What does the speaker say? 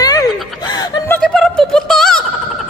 Ang laki, parang puputok!